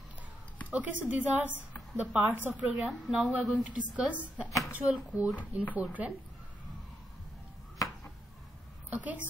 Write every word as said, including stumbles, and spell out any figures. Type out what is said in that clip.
Okay, so these are the parts of program. Now we are going to discuss the actual code in Fortran. Okay.